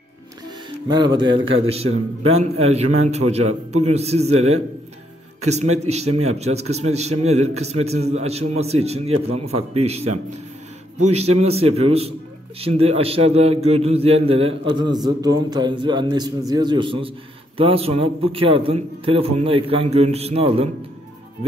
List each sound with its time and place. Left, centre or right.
0.8 s a man's voice: centre
5.4 s a man's voice: right